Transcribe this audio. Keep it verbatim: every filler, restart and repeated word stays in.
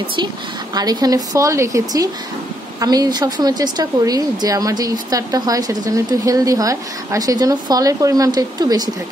আর এখানে ফল রেখেছি। আমি সবসময় চেষ্টা করি যে আমার যে ইফতারটা হয় সেটা যেন একটু হেলদি হয়, আর সেই জন্য ফলের পরিমাণটা একটু বেশি থাকে।